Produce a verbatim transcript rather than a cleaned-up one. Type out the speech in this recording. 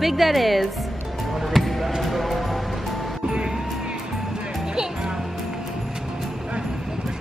Big that is.